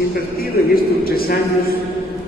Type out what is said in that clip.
Invertido en estos 3 años.